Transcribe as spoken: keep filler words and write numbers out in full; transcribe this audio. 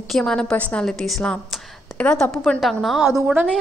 முக்கியமான பர்சனாலிட்டிஸ்லாம் ஏதாவது தப்பு பண்ணிட்டாங்கன்னா அது உடனே.